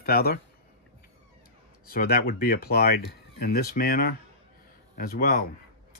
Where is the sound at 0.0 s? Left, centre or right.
Left.